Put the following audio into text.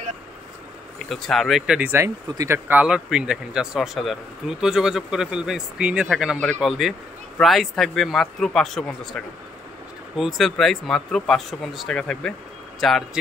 এটা হচ্ছে আরও একটা ডিজাইন, প্রতিটা কালার প্রিন্ট দেখেন জাস্ট অসাধারণ। দ্রুত যোগাযোগ করে ফেলবেন স্ক্রিনে থাকা নাম্বারে কল দিয়ে। প্রাইস থাকবে মাত্র 550 টাকা, হোলসেল প্রাইস মাত্র 550 টাকা থাকবে। যার যে